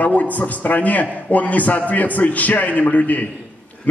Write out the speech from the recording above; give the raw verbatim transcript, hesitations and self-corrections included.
Проводится в стране, он не соответствует чаяниям людей.